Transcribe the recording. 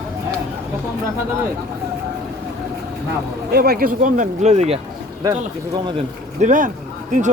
কম রাখা যাবে? এ ভাই, কিছু কম দেন, লই যাই। দেন, কিছু কমে দেন। দিবেন 300।